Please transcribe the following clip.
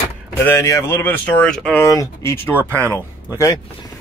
And then you have a little bit of storage on each door panel, okay?